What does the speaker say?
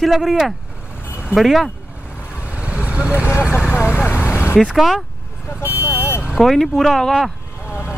अच्छी लग रही है, बढ़िया। इसका कोई नहीं, पूरा होगा।